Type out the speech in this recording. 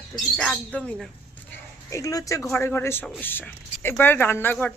কিন্তু একদমই না। এগুলো হচ্ছে ঘরে ঘরে সমস্যা। এবার রান্নাঘর।